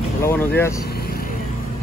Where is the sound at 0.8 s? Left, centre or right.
Left.